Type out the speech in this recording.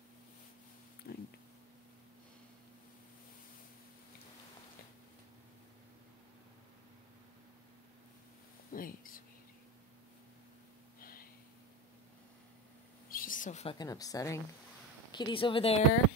Hey, sweetie. It's just so fucking upsetting. Kitty's over there.